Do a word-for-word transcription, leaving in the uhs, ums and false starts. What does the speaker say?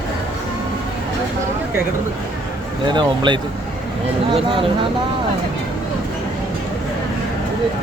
ഞാൻ ഓംലേറ്റ്.